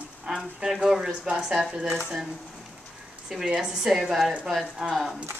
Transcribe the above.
I'm going to go over his bus after this and see what he has to say about it, but.